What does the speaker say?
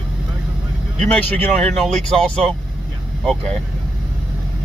You make sure you don't hear no leaks also? Yeah. Okay.